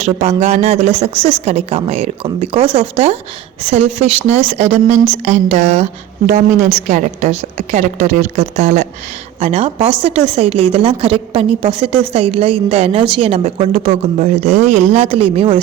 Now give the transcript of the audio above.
இருப்பாங்க. ஆனால் அதில் சக்ஸஸ் கிடைக்காம இருக்கும் because of the selfishness, adamance and dominance character இருக்கிறதால. ஆனால் பாசிட்டிவ் சைடில் இதெல்லாம் கரெக்ட் பண்ணி பாசிட்டிவ் சைடில் இந்த எனர்ஜியை நம்ம கொண்டு போகும்பொழுது எல்லாத்துலேயுமே ஒரு